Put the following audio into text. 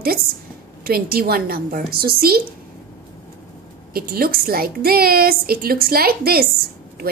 This 21 number. So see, it looks like this. It looks like this.